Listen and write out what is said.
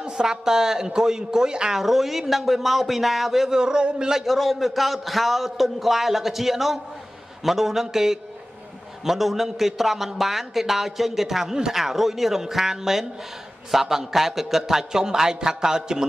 ស្រាប់តែអង្គុយអង្គុយ អារុយមិនដឹងវាមកពីណា វារោមលិចរោមវាកើតហើទុំក្បែរលកជានោះ មនុស្សនឹងគេទ្រាំមិនបាន គេដើរចេញ គេថាអារុយនេះរំខានមែន។ ស្រាប់អង្កែបគេគិតថា ចំឯងថាកើតជា